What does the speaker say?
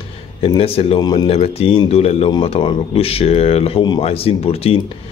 الناس اللي هم النباتيين دول اللي هم طبعا ما بياكلوش لحوم، عايزين بروتين.